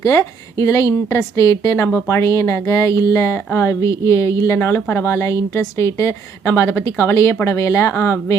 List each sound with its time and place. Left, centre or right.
0.0 s a woman's voice: left
4.5 s a woman's voice: left